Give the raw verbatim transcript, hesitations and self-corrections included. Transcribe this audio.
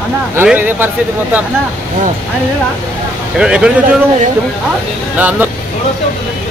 ఇదే పరిస్థితి మొత్తం. ఎక్కడ ఎక్కడి నుంచి వచ్చావు నువ్వు? నా అందరూ.